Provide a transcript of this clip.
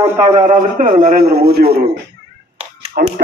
ಅಂತ ಅವ್ರು ಯಾರಾದ್ರೂ ಇದ್ರೆ ಅದು ನರೇಂದ್ರ ಮೋದಿ ಅವರು ಅಂತ.